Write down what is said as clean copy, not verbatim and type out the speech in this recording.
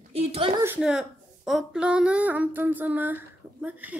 Ich tue noch schnell abladen und dann sind wir.